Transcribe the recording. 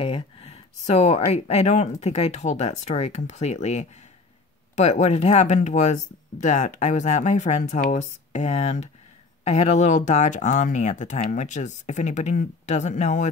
So I don't think I told that story completely. But what had happened was that I was at my friend's house and I had a little Dodge Omni at the time, which is, if anybody doesn't know,